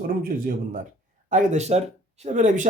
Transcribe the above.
Soru mu çözüyor bunlar? Arkadaşlar işte böyle bir şey.